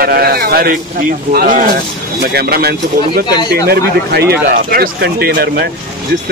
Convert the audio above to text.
रहा है, हर एक चीज़ हो रहा है। मैं कैमरामैन से बोलूँगा कंटेनर भी दिखाइएगा आप। इस कंटेनर में जिस